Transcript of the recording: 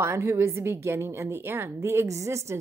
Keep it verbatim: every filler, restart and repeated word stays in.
One who is the beginning and the end, the existence.